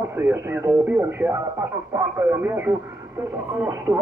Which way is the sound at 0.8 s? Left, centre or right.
Centre.